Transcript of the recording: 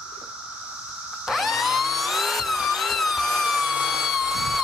(no speech)